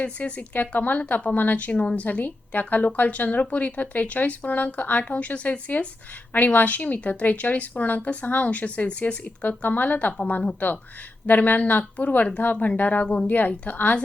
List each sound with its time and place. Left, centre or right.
0.0 s a woman's voice: left